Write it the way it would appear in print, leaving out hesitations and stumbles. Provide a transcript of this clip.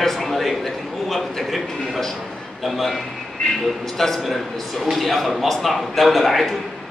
عماليه، لكن هو بتجربته المباشرة لما المستثمر السعودي قفل المصنع والدولة باعته.